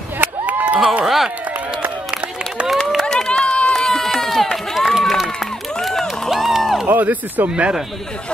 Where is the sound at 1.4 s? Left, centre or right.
Right.